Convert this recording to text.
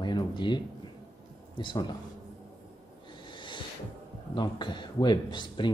Rien oublié. Ils sont là. Donc web Spring.